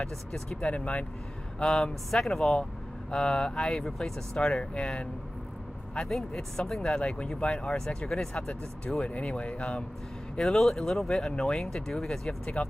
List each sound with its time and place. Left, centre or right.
0.0 s speech: centre
1.6 s speech: centre
9.0 s speech: left
10.4 s speech: centre
12.6 s speech: left